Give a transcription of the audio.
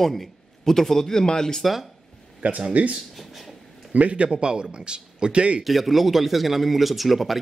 Που τροφοδοτείται μάλιστα, κάτσε να δεις, μέχρι και από power banks. OK? Και για του λόγου του αληθές, για να μην μου λες ότι σου λέω.